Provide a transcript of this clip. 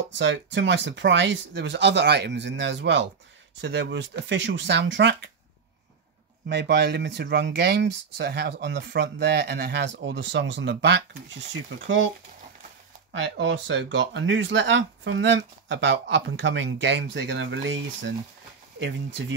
So to my surprise, there was other items in there as well. So there was official soundtrack made by Limited Run Games. So it has on the front there, and it has all the songs on the back, which is super cool. I also got a newsletter from them about up and coming games they're going to release and interviews.